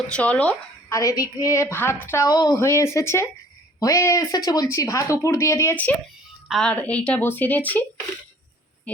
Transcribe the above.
চলো, আর এদিকে ভাতটাও হয়ে এসেছে বলছি, ভাত উপর দিয়ে দিয়েছি, আর এইটা বসিয়ে দিয়েছি।